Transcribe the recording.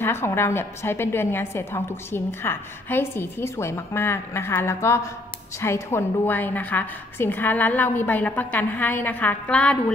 ค้าของเราเนี่ยใช้เป็นเรือนงานเศษทองทุกชิ้นค่ะ ให้สีที่สวยมากๆนะคะ แล้วก็ใช้ทนด้วยนะคะ สินค้าร้านเรามีใบรับประกันให้นะคะ กล้าดู